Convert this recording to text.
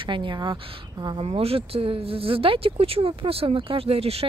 Решение, а может, задайте кучу вопросов на каждое решение.